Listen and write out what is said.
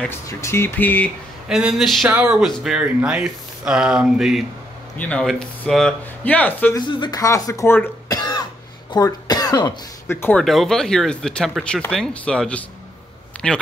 Extra teepee. And then the shower was very nice. They, you know, it's, yeah, so this is the Casa the Cordova. Here is the temperature thing. So I just, you know,